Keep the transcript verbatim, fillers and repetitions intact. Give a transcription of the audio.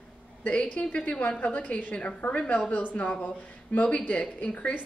The eighteen fifty-one publication of Herman Melville's novel Moby Dick increased